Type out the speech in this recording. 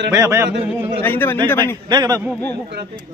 ಭಯ ಭಯ ಮೂ ಮೂ ಮೂ. ಹಿಂದೆ ಬನ್ನಿ, ಹಿಂದೆ ಬನ್ನಿ. ಬೇಗ ಬೇಗ ಮೂ ಮೂ ಮೂ.